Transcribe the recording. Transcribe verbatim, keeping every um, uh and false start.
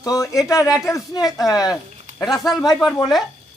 তো এটা rattle snake, Russell viper বলে।